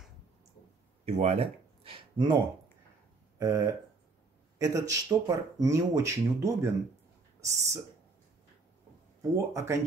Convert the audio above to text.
И вуаля. Но этот штопор не очень удобен по окончанию.